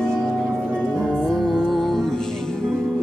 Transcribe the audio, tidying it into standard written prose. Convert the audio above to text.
Oh, you.